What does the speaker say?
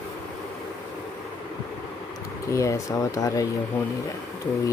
कि ऐसा बता रहा है, ये हो नहीं रहा है। तो।